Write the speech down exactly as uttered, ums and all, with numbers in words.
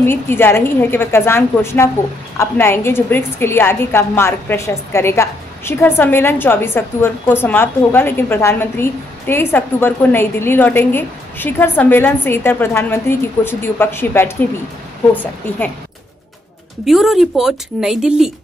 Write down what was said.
उम्मीद की जा रही है कि वह कजान घोषणा को अपनाएंगे, जो ब्रिक्स के लिए आगे का मार्ग प्रशस्त करेगा। शिखर सम्मेलन चौबीस अक्टूबर को समाप्त होगा, लेकिन प्रधानमंत्री तेईस अक्टूबर को नई दिल्ली लौटेंगे। शिखर सम्मेलन से इतर प्रधानमंत्री की कुछ द्विपक्षीय बैठकें भी हो सकती हैं। ब्यूरो रिपोर्ट, नई दिल्ली।